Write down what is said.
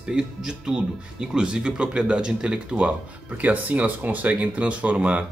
De tudo, inclusive propriedade intelectual, porque assim elas conseguem transformar.